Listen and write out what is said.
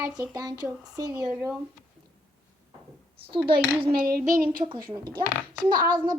Gerçekten çok seviyorum. Suda yüzmeleri benim çok hoşuma gidiyor. Şimdi ağzına